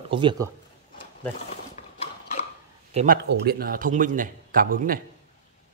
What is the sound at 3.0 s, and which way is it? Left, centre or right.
Speech, right.